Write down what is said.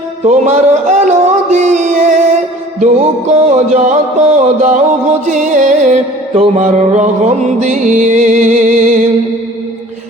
তোমার আলো দিয়ে, দুঃখ যত দাও ঘুচিয়ে তোমার রহম দিয়ে।